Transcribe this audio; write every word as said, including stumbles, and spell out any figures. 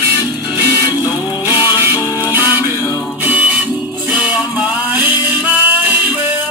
And no wanna go my bill. So I mighty, mighty well.